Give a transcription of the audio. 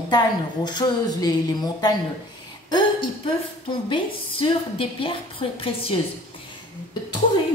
Montagnes rocheuses, les montagnes, eux, ils peuvent tomber sur des pierres précieuses. Trouver.